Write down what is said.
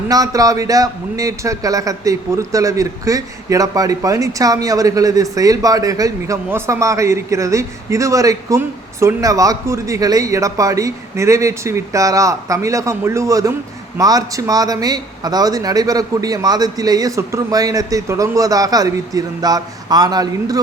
அண்ணா திராவிட முன்னேற்ற கழகத்தை பொறுத்தளவிற்கு எடப்பாடி பழனிசாமி அவர்களது செயல்பாடுகள் மிக மோசமாக இருக்கிறது. இதுவரைக்கும் சொன்ன வாக்குறுதிகளை எடப்பாடி நிறைவேற்றிவிட்டாரா? தமிழகம் முழுவதும் மார்ச் மாதமே, அதாவது நடைபெறக்கூடிய மாதத்திலேயே சுற்றுப்பயணத்தை தொடங்குவதாக அறிவித்திருந்தார். ஆனால் இன்று